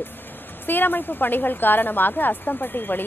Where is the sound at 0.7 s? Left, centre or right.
Left.